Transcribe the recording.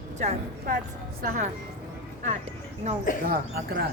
4, 5, 6, 8, 9, 10, 11.